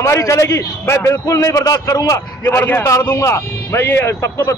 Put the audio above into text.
हमारी चलेगी। मैं बिल्कुल नहीं बर्दाश्त करूंगा, ये वर्दी उतार दूंगा। मैं ये सबको।